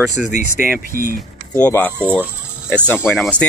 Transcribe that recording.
Versus the Stampede 4x4 at some point. Now my